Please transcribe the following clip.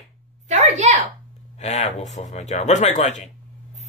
So are you. Ah, wolf of my dog. What's my question?